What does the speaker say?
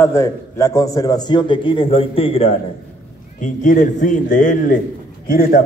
La conservación de quienes lo integran. Quien quiere el fin de él, quiere también.